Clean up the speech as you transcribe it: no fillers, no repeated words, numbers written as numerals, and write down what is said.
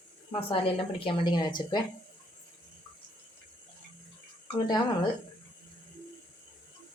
മസാലയെല്ലാം പിടിക്കാൻ വേണ്ടി ഇങ്ങനെ വെച്ചേക്കുവേ. എന്നിട്ടാണ് നമ്മൾ.